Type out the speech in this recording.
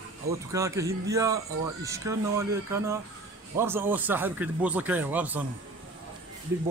ئەوە توکانەکە هیندیە، ئەوە ئیشکردنەوە لێکانە. وابزانم ئەوە ساحێبەکەی بۆزەکەیە وابزانم.